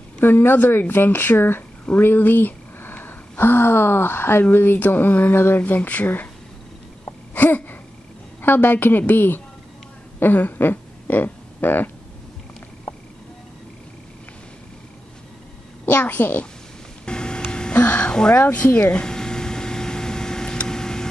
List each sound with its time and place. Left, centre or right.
0.2 s a woman's voice: left
7.3 s a sound: left
8.4 s a woman's voice: left
15.8 s a woman's voice: left
17.0 s music: centre
18.0 s a sound: centre
18.3 s speech: left
18.9 s a sound: centre
20.6 s vehicle: centre